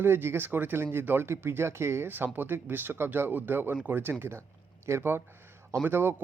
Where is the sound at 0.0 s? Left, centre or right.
Right.